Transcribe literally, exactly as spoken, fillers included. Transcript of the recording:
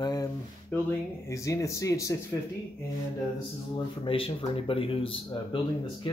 I'm building a Zenith C H six fifty, and uh, this is a little information for anybody who's uh, building this kit.